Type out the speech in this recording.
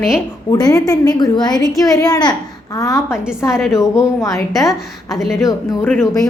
ഉടനെ തന്നെ ഗുരുവായൂരേക്ക് വരികയാണ്. ആ പഞ്ചസാര രൂപവുമായിട്ട് അതിലൊരു 100 രൂപയും.